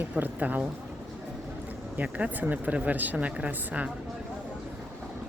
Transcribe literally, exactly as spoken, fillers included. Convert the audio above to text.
Портал. Яка це неперевершена краса.